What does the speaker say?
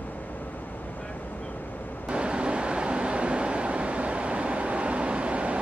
(no speech)